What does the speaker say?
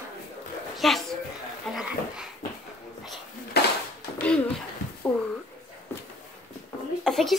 Yes, I know that. Okay. Ooh. I think he's.